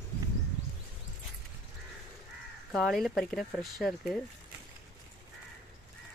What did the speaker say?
காலையில் பறிக்கிற ஃப்ரெஷ்ஷாக இருக்குது.